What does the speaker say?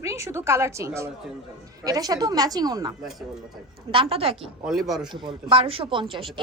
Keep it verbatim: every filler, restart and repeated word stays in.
Print, শুধু colour change. Colour change হবে। এটার সাথেও ম্যাচিং ওড়না। ম্যাচিং ওড়না থাকবে। দামটা তো একই। অনলি বারোশো পঞ্চাশ। বারোশো পঞ্চাশ।